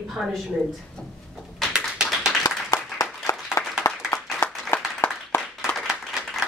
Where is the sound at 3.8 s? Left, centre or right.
Left.